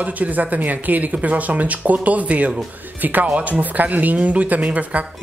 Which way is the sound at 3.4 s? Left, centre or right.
Right.